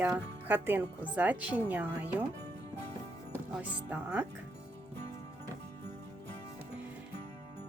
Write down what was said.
Я хатинку зачиняю. Ось так.